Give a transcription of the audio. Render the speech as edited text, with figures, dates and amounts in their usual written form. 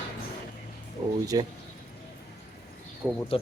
ওই যে কবুতর।